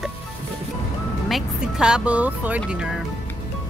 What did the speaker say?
Mexicabo for dinner.